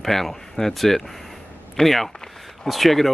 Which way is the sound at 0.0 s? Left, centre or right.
Centre.